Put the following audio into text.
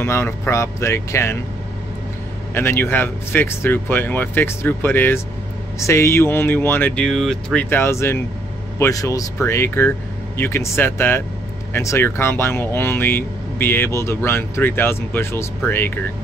Amount of crop that it can. And then you have fixed throughput, and what fixed throughput is, say you only want to do 3,000 bushels per acre, you can set that, and so your combine will only be able to run 3,000 bushels per acre.